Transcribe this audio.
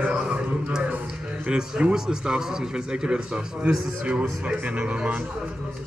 Wenn es use ist, darfst du es nicht. Wenn es activate ist, darfst du es. Ist es use? Okay, never mind.